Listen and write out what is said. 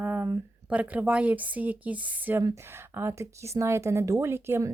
перекриває всі якісь такі, знаєте, недоліки.